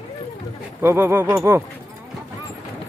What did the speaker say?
போ போ போ போ போ.